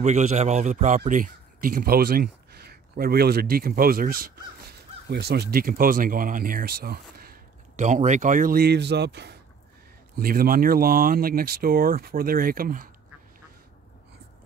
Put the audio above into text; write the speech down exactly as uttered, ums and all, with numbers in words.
Wigglers I have all over the property, decomposing. Red wigglers are decomposers. We have so much decomposing going on here, so don't rake all your leaves up. Leave them on your lawn like next door before they rake them.